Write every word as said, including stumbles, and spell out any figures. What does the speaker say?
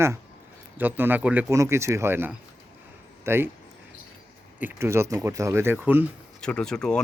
না, যত্ন না করলে কোনো কিছুই হয় না, তাই একটু যত্ন করতে হবে। দেখুন ছোট ছোট।